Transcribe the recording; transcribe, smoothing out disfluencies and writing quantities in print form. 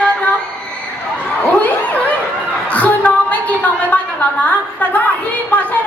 เดี๋ยว อุ้ยอุ้ยคือน้องไม่กินน้องไม่ไปกับเรานะ แต่จังหวะที่ปอร์เช่